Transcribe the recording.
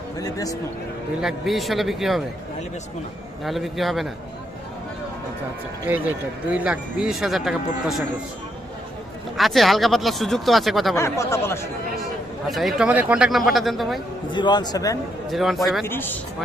হলে বেচবো। 2 লাখ 20 হলে বিক্রি হবে? নাহলে বেচবো না। নাহলে বিক্রি হবে না। আচ্ছা, এই যে এটা 2,20,000 টাকা প্রত্যাশা করছে। আছে হালকা পাতলা সুযোগ তো আছে কথা বলা। হ্যাঁ, কথা বলার সুযোগ আছে। আচ্ছা, একটু আমাদের কন্ট্যাক্ট নাম্বারটা দেন তো ভাই। 017 017 35।